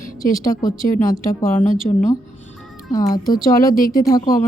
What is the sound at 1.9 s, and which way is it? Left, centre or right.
Speech, centre.